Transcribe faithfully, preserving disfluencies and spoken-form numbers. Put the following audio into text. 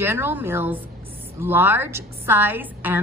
General Mills large size and